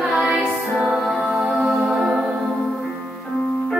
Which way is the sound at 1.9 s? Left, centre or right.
Centre.